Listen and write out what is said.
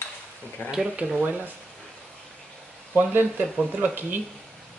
Okay. Quiero que lo huelas. Póntelo aquí.